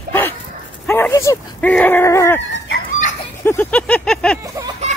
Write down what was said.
I'm gonna get you.